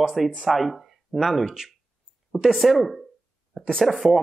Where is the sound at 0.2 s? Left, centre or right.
Centre.